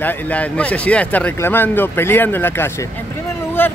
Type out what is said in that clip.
La necesidad de estar reclamando, peleando en la calle. En primer lugar,